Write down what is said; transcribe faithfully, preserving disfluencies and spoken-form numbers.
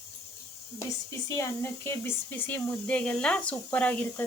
ಬಿಸಿ ಬಿಸಿ ಅನ್ನಕ್ಕೆ, ಬಿಸಿ ಬಿಸಿ ಮುದ್ದೆಗೆಲ್ಲ ಸೂಪರಾಗಿರ್ತದೆ.